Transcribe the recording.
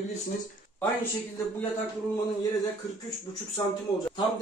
Bilirsiniz. Aynı şekilde bu yataklı rulmanın yeri de 43,5 santim olacak. Tam